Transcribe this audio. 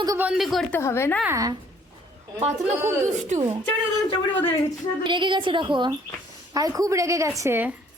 ওকে বন্দি করতে হবে না। অতনু খুব দুষ্টু, রেগে গেছে দেখো ভাই, খুব রেগে গেছে।